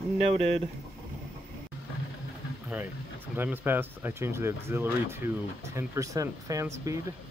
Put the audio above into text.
Noted. Alright, some time has passed. I changed the auxiliary to 10% fan speed.